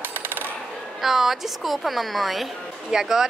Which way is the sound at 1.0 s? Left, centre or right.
Centre.